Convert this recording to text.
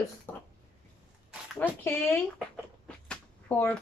Okay. 4.